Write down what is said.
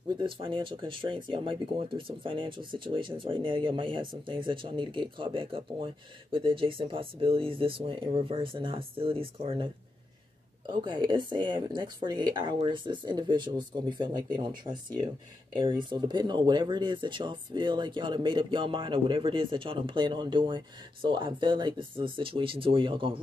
With this financial constraints, y'all might be going through some financial situations right now. Y'all might have some things that y'all need to get caught back up on with the adjacent possibilities. This one in reverse and the hostilities card. Okay, it's saying next 48 hours, this individual is going to be feeling like they don't trust you, Aries. So depending on whatever it is that y'all feel like y'all done made up y'all mind or whatever it is that y'all done plan on doing. So I feel like this is a situation to where y'all going to